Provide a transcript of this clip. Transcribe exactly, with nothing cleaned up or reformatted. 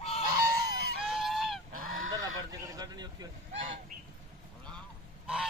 اندر نہ وڑ جے، کدے کڈھنی اوکھی ہوئی۔